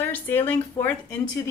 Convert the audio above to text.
Sailing forth into the